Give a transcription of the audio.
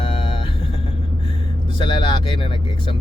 Doon sa lalaki na nag-exam.